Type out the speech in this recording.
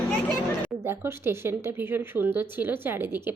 দেখো স্টেশনটা ভীষণ সুন্দর ছিল, চারিদিকে।